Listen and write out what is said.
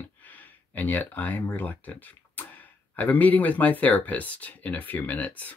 And yet I am reluctant. I have a meeting with my therapist in a few minutes.